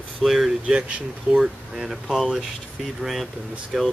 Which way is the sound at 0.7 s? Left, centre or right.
Right.